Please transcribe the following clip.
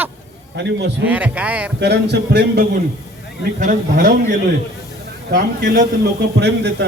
आणि म्हसरूळकरांचं प्रेम बघून मी खरंच भारावून गेलोय. काम केलं तर लोक प्रेम देतात.